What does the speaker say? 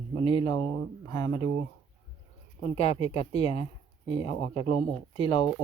วันนี้เราพามาดู ต้นกล้าเพกาเตียนะที่เอาออกจากโรงอบที่เรา